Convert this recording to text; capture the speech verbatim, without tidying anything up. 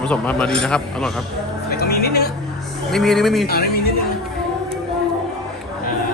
ผสมมามาดีนะครับ อร่อยครับ แต่ก็มีนิดนึง ไม่มีนี่ไม่มี อ่าไม่มีนิดนึง